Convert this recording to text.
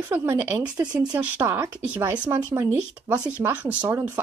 Und meine Ängste sind sehr stark. Ich weiß manchmal nicht, was ich machen soll und vor